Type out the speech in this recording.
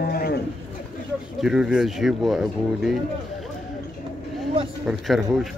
ديروا لي j'aime و abonner، ما نكرهوش.